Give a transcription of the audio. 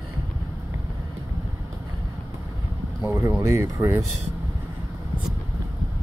I'm over here on leg press.